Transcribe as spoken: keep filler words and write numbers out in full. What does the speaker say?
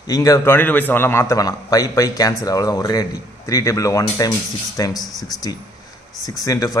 இங்கே twenty two by செவன்லாம் மாற்ற வேணாம். By by cancel, அவ்வளோதான், ஒரே அடி. த்ரீ டேபிளில் one time six times sixty, six into five.